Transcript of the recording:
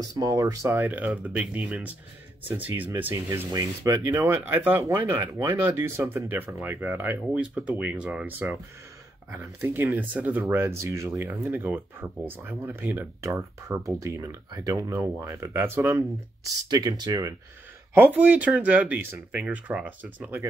Smaller side of the big demons since he's missing his wings. But you know what? I thought, why not? Why not do something different like that? I always put the wings on, so... And I'm thinking instead of the reds usually, I'm going to go with purples. I want to paint a dark purple demon. I don't know why, but that's what I'm sticking to. And hopefully it turns out decent. Fingers crossed. It's not like I